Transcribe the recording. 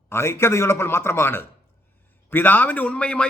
ഐക്യതയുള്ളപ്പോൾ മാത്രമാണ്. പിതാവിന്റെ ഉണ്മയുമായി.